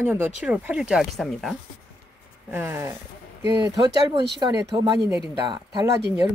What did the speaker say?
년도 7월 8일자 기사입니다. 더 짧은 시간에 더 많이 내린다. 달라진 여름.